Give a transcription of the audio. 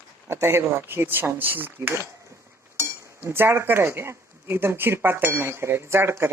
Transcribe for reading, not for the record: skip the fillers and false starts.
आता हे बघा, खीर छान शिजती बरं. जाड करायला, एकदम खीर पातळ नाही करायला, जाड करायला.